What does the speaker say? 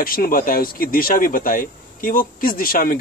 Direction बताए, उसकी दिशा भी बताए कि वो किस दिशा में।